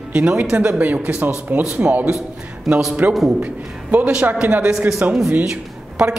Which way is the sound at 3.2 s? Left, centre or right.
Right.